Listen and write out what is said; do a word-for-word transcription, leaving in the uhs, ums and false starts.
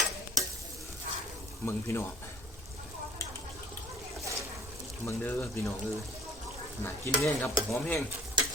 มึงพี่น้อง มึงเด้อพี่น้องเอ้ย น่ากินแห้งครับหอมแห้ง